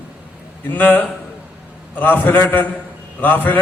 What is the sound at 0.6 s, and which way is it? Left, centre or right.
A man's voice, left.